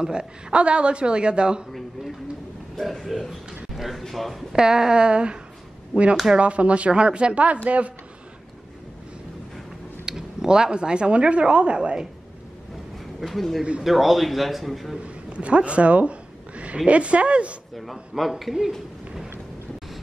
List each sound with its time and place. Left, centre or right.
0.0 s a woman's voice: centre
2.9 s a man's voice: centre
4.6 s a woman's voice: centre; by 7.9 s right
10.0 s speech: centre
13.3 s a man's voice: centre
15.0 s speech: right
18.1 s a man's voice: centre